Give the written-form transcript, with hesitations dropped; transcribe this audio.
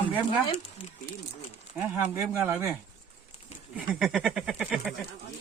Em ngá. Ham em ngá lại nè.